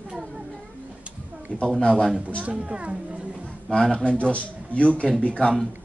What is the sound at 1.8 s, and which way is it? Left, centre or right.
Speech, centre.